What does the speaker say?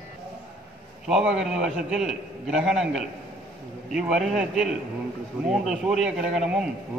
சோபகிருது வருஷத்தில் கிரகணங்கள். இவ்வருஷத்தில் 3 சூரிய கிரகணமும்.